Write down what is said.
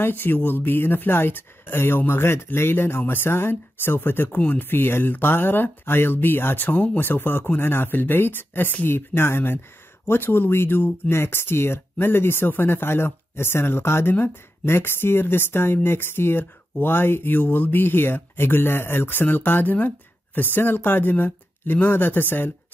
You will be in a flight. يوم غد ليلا أو مساء سوف تكون في الطائرة. I'll be at home، وسوف أكون أنا في البيت، asleep، نائما. What will we do next year؟ ما الذي سوف نفعله السنة القادمة؟ Next year، this time next year، why you will be here؟ يقول له السنة القادمة، في السنة القادمة، لماذا تسأل؟